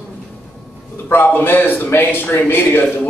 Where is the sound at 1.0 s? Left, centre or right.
Left.